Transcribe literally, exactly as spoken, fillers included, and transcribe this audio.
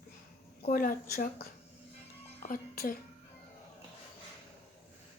Gol atacak. Attı.